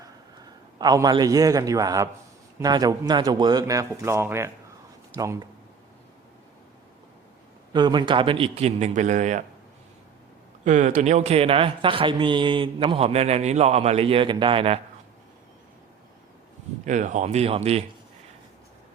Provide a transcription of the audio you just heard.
เอามา layer กันดีกว่าครับ น่าจะ work นะ ผมลองเนี่ย ลอง เออ มันกลายเป็นอีกกลิ่นหนึ่งไปเลยอะ เออ ตัวนี้โอเคนะ ถ้าใครมีน้ำหอมแนวๆนี้ลองเอามา layer กันได้นะ เออ หอมดี หอมดี